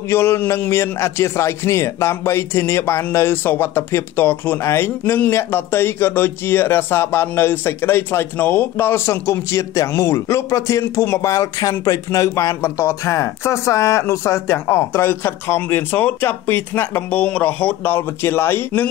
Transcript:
យល់និងមានអធ្យាស្រ័យគ្នា ដើម្បីធានាបាននូវសុវត្ថិភាពផ្ទាល់ខ្លួនឯងនិងអ្នកដទៃ ក៏ដូចជារក្សាបាននូវសេចក្តីថ្លៃថ្នូរដល់សង្គមជាតិទាំងមូល។ លោកប្រធានភូមិបាលខណ្ឌព្រែកព្នៅបានបន្តថា សិស្សានុសិស្សទាំងអស់ត្រូវខិតខំរៀនសូត្រចាប់ពីថ្នាក់ដំបូងរហូតដល់វិទ្យាល័យ និង